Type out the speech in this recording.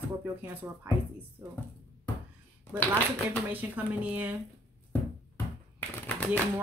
Scorpio, Cancer, or Pisces. So, but lots of information coming in. Get more.